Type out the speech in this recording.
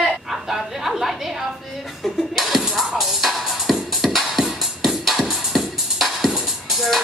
I thought that I like that outfit. It was raw. Girl.